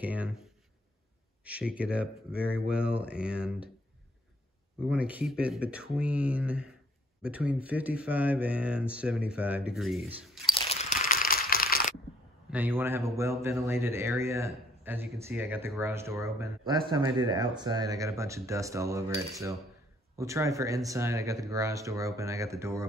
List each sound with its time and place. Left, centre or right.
0.0 s speech: centre
4.8 s speech: centre
10.4 s crumpling: left
12.4 s a man's voice: centre
20.2 s a man's voice: centre